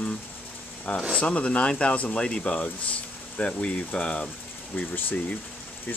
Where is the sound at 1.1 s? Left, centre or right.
Left.